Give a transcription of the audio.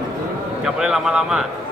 Nggak boleh lama-lama.